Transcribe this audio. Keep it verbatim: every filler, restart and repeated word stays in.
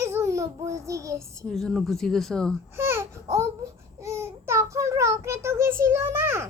এই জন্য বুঝে গেছি। এই জন্য বুঝি গেছো? হ্যাঁ, ও উম, তখন রকেটও গেছিল না।